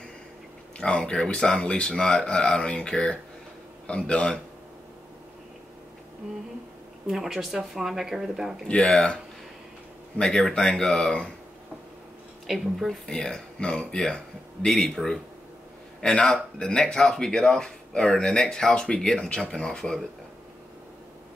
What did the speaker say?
I don't care. We sign the lease or not. I don't even care. I'm done. Mm-hmm. You don't want your stuff flying back over the balcony. Yeah. Make everything April proof. Yeah. No, yeah. DD proof. And the next house we get off, or the next house we get, I'm jumping off of it.